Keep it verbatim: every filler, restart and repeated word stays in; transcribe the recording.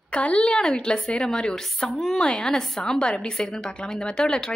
கல்யாண வீட்டில் செய்கிற மாதிரி ஒரு செம்மையான சாம்பார் எப்படி செய்கிறதுன்னு பார்க்கலாம். இந்த மெத்தடில் ட்ரை.